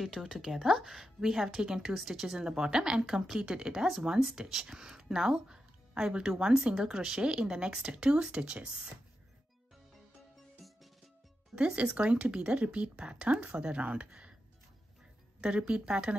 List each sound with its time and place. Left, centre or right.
0.0 s a woman's voice: centre
10.6 s music: centre
11.5 s speech: right
15.4 s speech: centre